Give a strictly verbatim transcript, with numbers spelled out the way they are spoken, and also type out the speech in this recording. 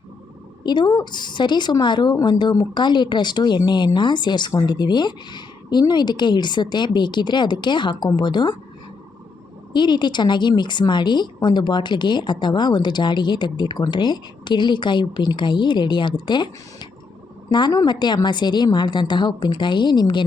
ಇದು ಸರಿಸುಮಾರು ಒಂದು ಮುಕ್ಕಾಲು ಲೀಟ್ರಷ್ಟು ಎಣ್ಣೆಯನ್ನು ಸೇರಿಸ್ಕೊಂಡಿದ್ದೀವಿ. ಇನ್ನು ಇದಕ್ಕೆ ಹಿಡಿಸುತ್ತೆ, ಬೇಕಿದ್ದರೆ ಅದಕ್ಕೆ ಹಾಕ್ಕೊಬೋದು. ಈ ರೀತಿ ಚೆನ್ನಾಗಿ ಮಿಕ್ಸ್ ಮಾಡಿ ಒಂದು ಬಾಟ್ಲಿಗೆ ಅಥವಾ ಒಂದು ಜಾಡಿಗೆ ತೆಗೆದಿಟ್ಕೊಂಡ್ರೆ ಕಿರ್ಲಿಕಾಯಿ ಉಪ್ಪಿನಕಾಯಿ ರೆಡಿಯಾಗುತ್ತೆ. ನಾನು ಮತ್ತು ಅಮ್ಮ ಸೇರಿ ಮಾಡಿದಂತಹ ಉಪ್ಪಿನಕಾಯಿ ನಿಮಗೆ.